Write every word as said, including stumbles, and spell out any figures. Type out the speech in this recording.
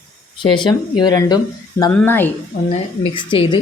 ശേഷം ഇവ രണ്ടും നന്നായി ഒന്ന് മിക്സ് ചെയ്ത്.